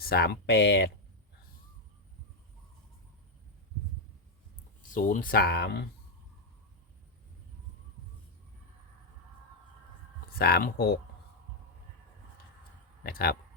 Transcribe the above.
38 03 36 นะครับ